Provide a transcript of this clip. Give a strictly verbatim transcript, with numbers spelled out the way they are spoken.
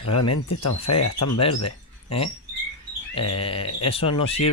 Realmente están feas, están verdes, ¿eh? Eh, eso no sirve.